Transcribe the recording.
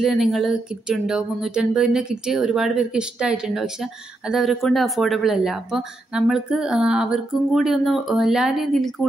നിങ്ങൾ കിറ്റുണ്ടോ? 350-ന്റെ കിറ്റ് ഒരുപാട് പേർക്ക് ഇഷ്ടമായിട്ടുണ്ട്, പക്ഷെ അത് അവരെ കൊണ്ട് അഫോർഡബിൾ അല്ല. അപ്പോൾ നമ്മൾക്ക് അവർക്കും കൂടി ഒന്ന് എല്ലാവരെയും ഇതിലേക്ക്.